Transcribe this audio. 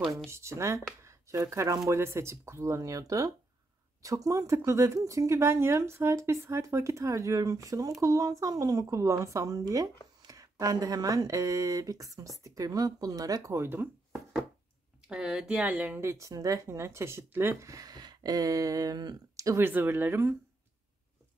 Koymuş içine. Şöyle karambole seçip kullanıyordu. Çok mantıklı dedim. Çünkü ben yarım saat, bir saat vakit harcıyorum. Şunu mu kullansam, bunu mu kullansam diye. Ben de hemen bir kısım sticker'ımı bunlara koydum. Diğerlerinin de içinde yine çeşitli ıvır zıvırlarım.